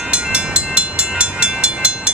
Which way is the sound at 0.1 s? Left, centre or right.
Right.